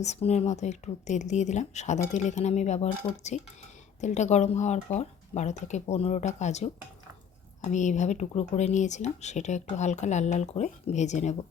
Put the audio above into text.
স্পুনের মতো একটু তেল দিয়ে দিলাম। সাদা তেল এখানে আমি ব্যবহার করছি। তেলটা গরম হওয়ার পর 12 থেকে 15টা কাজু আমি এইভাবে টুকরো করে নিয়েছিলাম, সেটা একটু হালকা লাল লাল করে ভেজে নেব।